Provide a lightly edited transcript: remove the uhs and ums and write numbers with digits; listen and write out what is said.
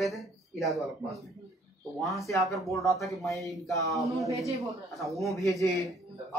गए थे इलाज वालों के पास में, तो वहां से आकर बोल रहा था कि मैं इनका उन्होंने भेजे बोल रहा। अच्छा, उन्होंने भेजे।